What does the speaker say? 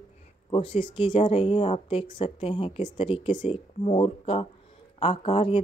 कोशिश की जा रही है। आप देख सकते हैं किस तरीके से एक मोर का आकार ये।